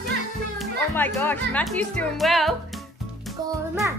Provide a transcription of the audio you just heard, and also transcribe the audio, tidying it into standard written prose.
Oh my gosh, Matthew's doing well. Go, Matt.